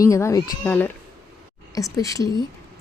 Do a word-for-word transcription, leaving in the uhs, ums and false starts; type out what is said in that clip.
நீங்கள் தான் வெற்றியாளர். எஸ்பெஷலி.